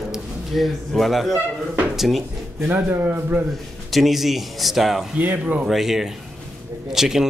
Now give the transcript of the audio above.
Yes. Voila. Another brother. Tunisia style. Yeah, bro. Right here. Chicken.